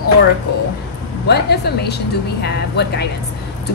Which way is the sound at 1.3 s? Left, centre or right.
Left.